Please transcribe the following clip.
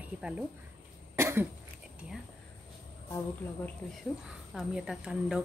আহি পালোঁ। এতিয়া বাবুক লগত লৈছোঁ। আমি এটা কাণ্ড।